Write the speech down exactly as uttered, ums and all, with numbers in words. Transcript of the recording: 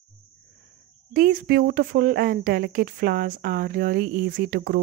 These beautiful and delicate flowers are really easy to grow.